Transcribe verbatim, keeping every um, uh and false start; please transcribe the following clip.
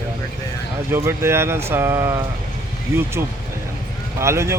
Ah, Jobert Dayanan sa YouTube. Ayan. Follow nyo.